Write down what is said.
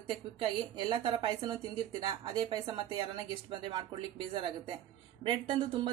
ಕ್ವಿಕ್ಕಾಗಿ ಎಲ್ಲ ಥರ ಪಾಯಸನೂ ತಿಂದಿರ್ತೀರಾ, ಅದೇ ಪಾಯಸ ಮತ್ತೆ ಯಾರನ್ನ ಗೆಸ್ಟ್ ಬಂದರೆ ಮಾಡ್ಕೊಡ್ಲಿಕ್ಕೆ ಬೇಜಾರಾಗುತ್ತೆ. ಬ್ರೆಡ್ ತಂದು ತುಂಬ.